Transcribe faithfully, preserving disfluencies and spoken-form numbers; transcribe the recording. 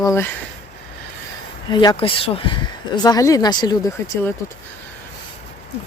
Якось, що взагалі наші люди хотіли тут.